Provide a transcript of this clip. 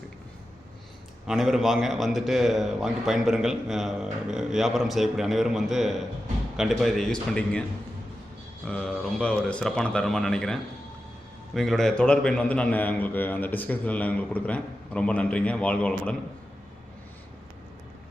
அனைவரும் வாங்க, வந்துட்டு வாங்கி பயன்பெறுங்கள். வியாபாரம் செய்யக்கூடிய அனைவரும் வந்து கண்டிப்பாக இதை யூஸ் பண்ணிக்கங்க. ரொம்ப ஒரு சிறப்பான தருணமாக நினைக்கிறேன். இவங்களுடைய தொடர்பு எண் வந்து நான் உங்களுக்கு அந்த டிஸ்கிரிப்ஷனில் உங்களுக்கு கொடுக்குறேன். ரொம்ப நன்றிங்க. வாழ்க வளமுடன்.